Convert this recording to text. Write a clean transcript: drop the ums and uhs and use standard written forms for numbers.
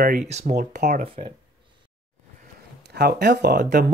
Very small part of it. However, the